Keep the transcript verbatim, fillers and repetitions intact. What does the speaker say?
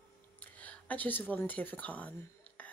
I chose to volunteer for Caln.